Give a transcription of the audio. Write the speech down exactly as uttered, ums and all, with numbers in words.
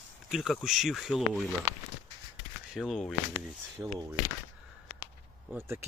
Кілька кущів Хеллоуіна. Хеллоуін, дивіться, Хеллоуін. Ось такі.